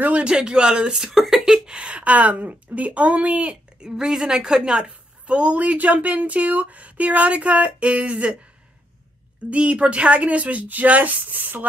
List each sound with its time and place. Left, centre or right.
0.2 s a woman's voice: centre
3.8 s a woman's voice: centre
9.5 s a woman's voice: right